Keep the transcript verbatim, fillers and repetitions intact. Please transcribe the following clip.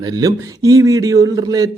ചാനലിലും ഈ വീഡിയോയിൽ റിലേറ്റ്.